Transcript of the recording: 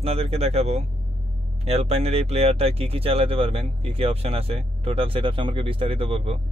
আপনাদেরকে দেখাবো অ্যালপাইনের এই প্লেয়ারটা কি কি চালাতে পারবেন, কি কি অপশন আছে, টোটাল সেটআপ সম্পর্কে বিস্তারিত বলবো।